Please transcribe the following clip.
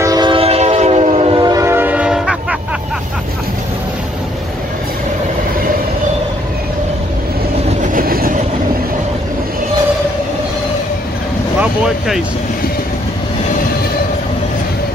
My boy Casey.